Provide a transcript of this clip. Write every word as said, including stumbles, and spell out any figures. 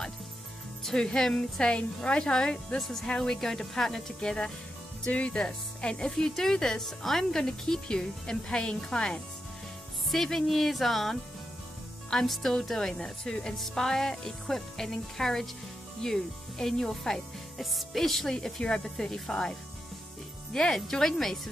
To him saying, righto, this is how we're going to partner together. Do this. And if you do this, I'm going to keep you in paying clients. Seven years on, I'm still doing this to inspire, equip, and encourage you in your faith, especially if you're over thirty-five. Yeah, join me.